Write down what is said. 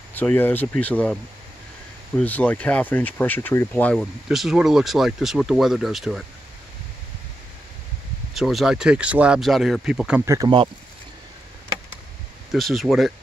So yeah, there's a piece of the, it was like half-inch pressure treated plywood. This is what it looks like. This is what the weather does to it. So as I take slabs out of here, people come pick them up. This is what it